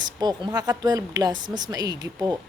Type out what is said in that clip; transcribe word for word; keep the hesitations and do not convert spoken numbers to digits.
Po. Kung makaka twelve glass, mas maigi po.